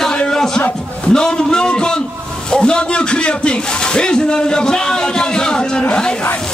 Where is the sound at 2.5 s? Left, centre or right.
Centre.